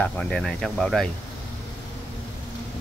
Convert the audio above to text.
Còn đèn này chắc báo đầy.